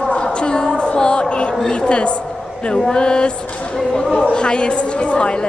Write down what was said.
248 meters, the world's highest toilet.